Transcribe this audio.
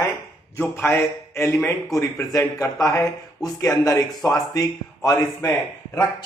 जो fire element को represent करता है, उसके अंदर एक स्वास्तिक और इसमें रक्षा।